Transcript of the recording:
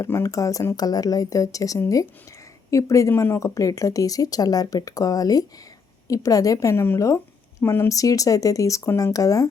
మనకు కావాల్సిన కలర్లో అయితే వచ్చేసింది. ఇప్పుడు ఇది మనం ఒక ప్లేట్లో తీసి చల్లారి పెట్టుకోవాలి. ఇప్పుడు అదే పెనంలో మనం సీడ్స్ అయితే తీసుకున్నాం కదా.